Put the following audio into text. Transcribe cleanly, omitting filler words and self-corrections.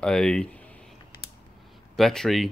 A battery